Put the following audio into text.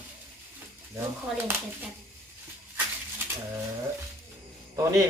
เดี๋ยว ขอเรียนแป๊บ ตัวนี้